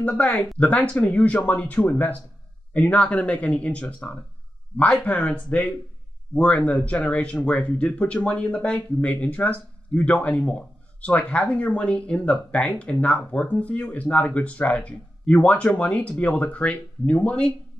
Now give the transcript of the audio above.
In the bank, the bank's going to use your money to invest it, and you're not going to make any interest on it. My parents, they were in the generation where if you did put your money in the bank, you made interest. You don't anymore. So like having your money in the bank and not working for you is not a good strategy. You want your money to be able to create new money.